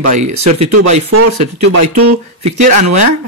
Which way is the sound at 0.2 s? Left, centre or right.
Right.